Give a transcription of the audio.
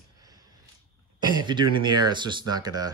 If you do it in the air, it's just not gonna